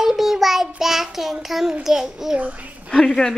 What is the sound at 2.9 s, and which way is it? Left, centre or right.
Speech, centre.